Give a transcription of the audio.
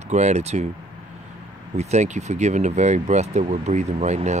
Gratitude. We thank you for giving the very breath that we're breathing right now.